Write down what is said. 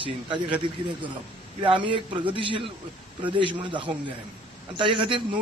ताजे खातीर कितें करप, कित्याक आमी एक प्रगतीशील प्रदेश म्हणून दाखोवंक जाय आमी, आनी ताजे खातीर.